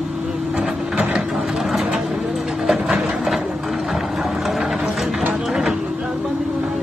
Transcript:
4-5 दिन।